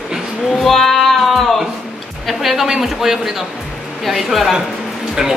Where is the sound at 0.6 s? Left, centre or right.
Centre.